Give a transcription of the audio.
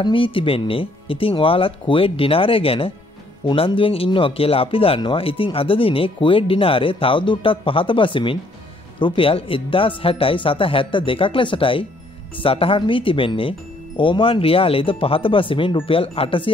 වී තිබෙන්නේ. ඉතින් ඔයාලත් කුවේට් ඩිනාරය ගැන උනන්දුවෙන් ඉන්නවා කියලා අපි දන්නවා. ඉතින් අද දිනේ කුවේට් ඩිනාරය තවදුරටත් පහත බසමින් රුපියල් 1060.72ක් ලෙසටයි සටහන් වී තිබෙන්නේ. ඕමාන් රියාලයද පහත බසමින් රුපියල්.